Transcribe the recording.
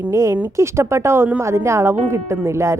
പിന്നെ എനിക്കിഷ്ടപ്പെട്ട ഒന്നും അതിന്റെ അളവും കിട്ടുന്നില്ല.